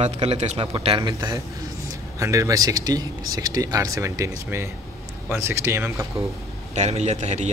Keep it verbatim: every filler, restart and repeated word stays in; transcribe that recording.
बात कर ले तो इसमें आपको टायर मिलता है hundred by sixty sixty R seventeen. इसमें one sixty M M का आपको टायर मिल जाता है रियर।